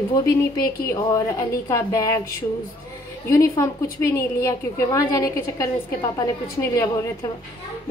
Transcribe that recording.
वो भी नहीं पे की। और अली का bag, shoes, uniform कुछ भी नहीं लिया, क्योंकि वहाँ जाने के चक्कर में इसके पापा ने कुछ नहीं लिया, बोल रहे थे।